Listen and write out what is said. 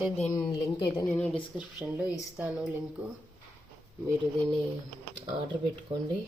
దీని లింక్ అయితే నేను డిస్క్రిప్షన్లో ఇస్తాను లింకు, మీరు దీన్ని ఆర్డర్ పెట్టుకోండి.